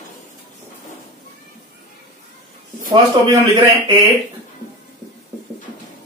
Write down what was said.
First topic हम लिख रहे हैं 8।